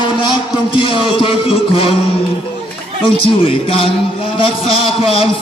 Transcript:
นักท่องเที่ยวทุกๆคน ต้องช่วยกันรักษาความ